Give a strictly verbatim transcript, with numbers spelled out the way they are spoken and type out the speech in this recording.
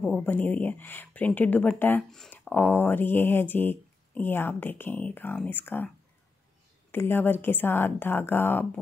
वो बनी हुई है, प्रिंटेड दुपट्टा है। और ये है जी, ये आप देखें ये काम इसका तिल्ला वर्क के साथ धागा।